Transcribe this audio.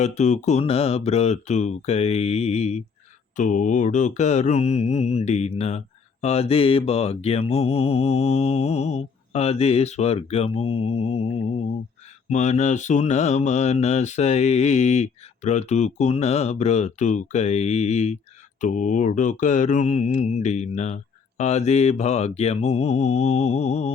బ్రతుకున బ్రతుకై తోడొకరుండిన అదే భాగ్యము, అదే స్వర్గము. మనసున మనసై బ్రతుకున బ్రతుకై తోడొకరుండిన అదే భాగ్యము.